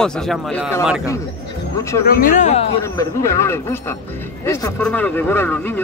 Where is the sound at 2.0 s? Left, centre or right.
Left.